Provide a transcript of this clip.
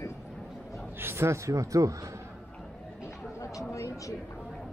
Šta ćemo tu? Pa ćemo ići.